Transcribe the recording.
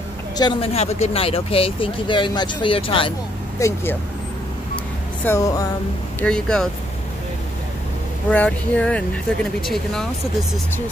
Gentlemen, have a good night, okay? Thank you very much for your time. Thank you. So, there you go. We're out here and they're going to be taken off. So this is 2